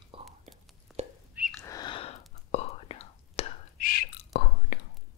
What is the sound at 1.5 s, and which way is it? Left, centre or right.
Whispering, centre.